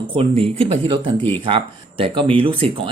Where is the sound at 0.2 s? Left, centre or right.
Right.